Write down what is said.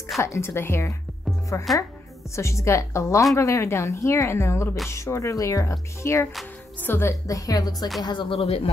Cut into the hair for her. So she's got a longer layer down here and then a little bit shorter layer up here so that the hair looks like it has a little bit more.